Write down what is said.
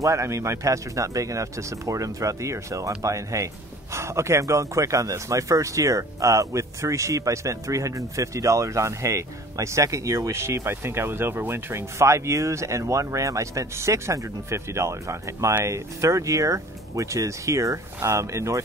What? I mean, my pasture's not big enough to support them throughout the year, so I'm buying hay. Okay, I'm going quick on this. My first year with 3 sheep, I spent $350 on hay. My second year with sheep, I think I was overwintering 5 ewes and 1 ram. I spent $650 on hay. My third year, which is here in North